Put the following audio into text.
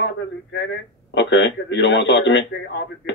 Call the lieutenant. Okay. You don't want to talk to me?